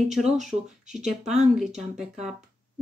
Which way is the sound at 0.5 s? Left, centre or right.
Right.